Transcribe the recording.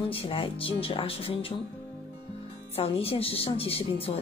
封起来静置20分钟。枣泥馅是上期视频做。